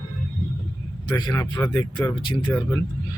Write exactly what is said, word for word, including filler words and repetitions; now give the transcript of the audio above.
দেখেন, আপনারা দেখতে পারবেন, চিনতে পারবেন।